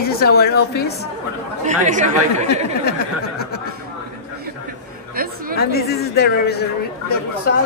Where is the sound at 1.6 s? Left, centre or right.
Right.